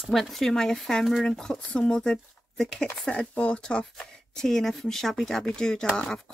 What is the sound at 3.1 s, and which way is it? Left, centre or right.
Speech, centre.